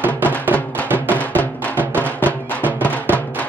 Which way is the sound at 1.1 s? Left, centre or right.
Centre.